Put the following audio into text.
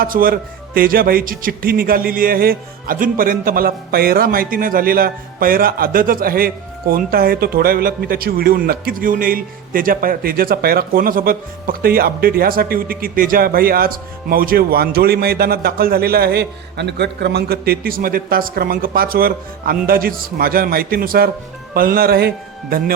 5वर तेजाभाईची चिठ्ठी निघालेली आहे. अजूनपर्यंत मला पैरा माहिती नाही झालेला, पैरा आदतच आहे. कोणता आहे तो थोड्या वेळात मी त्याची व्हिडिओ नक्कीच घेऊन येईल. तेजाचा पैरा कोणासोबत. फक्त ही अपडेट ह्यासाठी होती की तेजाभाई आज मौजे वांजोळी मैदानात दाखल झालेला आहे आणि गट क्रमांक 33मध्ये तास क्रमांक 5वर अंदाजीच माझ्या माहितीनुसार पळणार आहे. धन्यवाद.